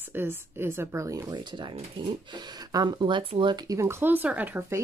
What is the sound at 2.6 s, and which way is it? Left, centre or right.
Speech, right.